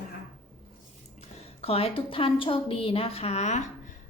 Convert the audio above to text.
ขอให้ทุกท่านโชคดีนะคะ